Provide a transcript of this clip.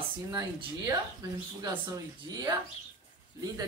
Vacina em dia, vermifugação em dia, linda.